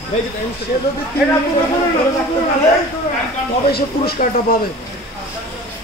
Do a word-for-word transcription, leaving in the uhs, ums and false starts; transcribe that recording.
সে যদি তিন মিনিট ধরে রাখতে পারে তবে সে পুরস্কারটা পাবে।